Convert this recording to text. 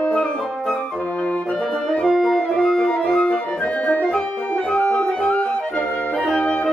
(no speech)